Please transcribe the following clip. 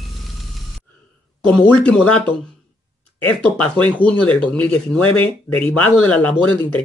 Como último dato, esto pasó en junio del 2019, derivado de las labores de